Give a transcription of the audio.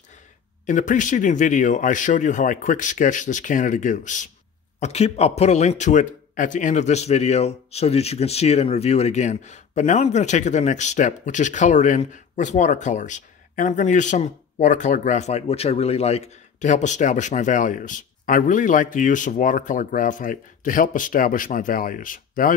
In the preceding video, I showed you how I quick sketched this Canada goose. I'll put a link to it at the end of this video so that you can see it and review it again. But now I'm going to take it to the next step, which is color it in with watercolors. And I'm going to use some watercolor graphite, which I really like, to help establish my values. I really like the use of watercolor graphite to help establish my values.